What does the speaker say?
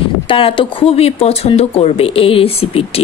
তারা তো খুবই পছন্দ করবে এই রেসিপিটি।